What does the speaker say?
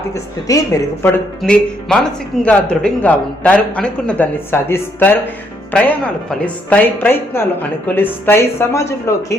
ఆర్థిక స్థితి మెరుగుపడుతుంది. మానసికంగా దృఢంగా ఉంటారు. అనుకున్న దాన్ని సాధిస్తారు. ప్రయాణాలు ఫలిస్తాయి. ప్రయత్నాలు అనుకూలిస్తాయి. సమాజంలోకి.